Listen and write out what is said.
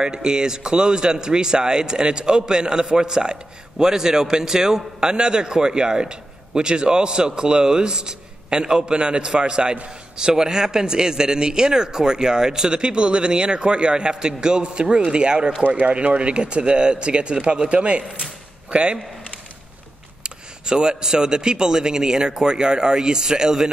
Is closed on three sides and it's open on the fourth side. What is it open to? Another courtyard, which is also closed and open on its far side. So what happens is that in the inner courtyard, so the people who live in the inner courtyard have to go through the outer courtyard in order to get to the public domain. Okay? So the people living in the inner courtyard are Yisrael.